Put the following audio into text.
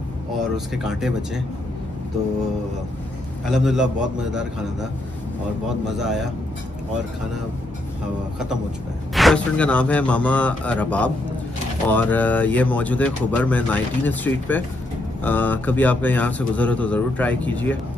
और उसके कांटे बचे। तो अल्हम्दुलिल्लाह बहुत मज़ेदार खाना था और बहुत मज़ा आया और खाना ख़त्म हो चुका है। रेस्टोरेंट का नाम है मामा रबाब और ये मौजूद है खुबर में 19 स्ट्रीट पे। कभी आपका यहाँ से गुजरो तो ज़रूर ट्राई कीजिए।